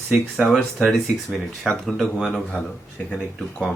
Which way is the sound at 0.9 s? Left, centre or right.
Centre.